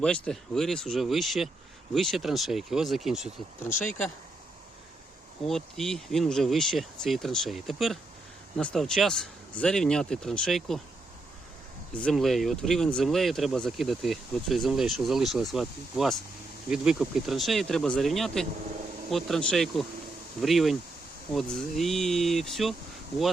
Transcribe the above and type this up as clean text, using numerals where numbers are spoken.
Бачите, виріс вже вище траншейки. От закінчується траншейка. От, і він вже вище цієї траншеї. Тепер настав час зарівняти траншейку з землею. От в рівень з землею треба закидати оцею землею, що залишилась у вас від викопки траншеї, треба зарівняти от траншейку в рівень. От, і все, у вас.